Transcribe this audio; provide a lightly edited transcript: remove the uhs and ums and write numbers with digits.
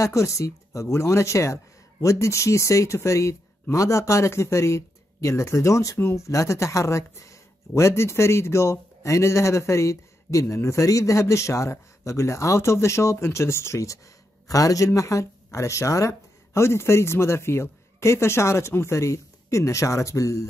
كرسي، فأقول on a chair. What did she say to فريد؟ ماذا قالت لفريد؟ قالت له don't move، لا تتحرك. Where did فريد go؟ أين ذهب فريد؟ قلنا أنه فريد ذهب للشارع، فأقول له out of the shop into the street، خارج المحل على الشارع. How did فريد's mother feel؟ كيف شعرت أم فريد؟ قلنا شعرت.